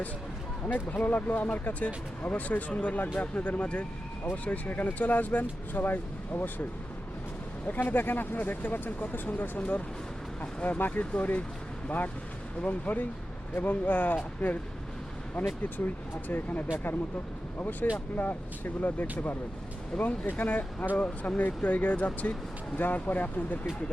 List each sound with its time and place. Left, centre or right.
0.7 s speech: left
7.7 s speech: left
10.6 s speech: left
15.4 s speech: left
16.3 s speech: left
17.6 s speech: left
22.8 s speech: left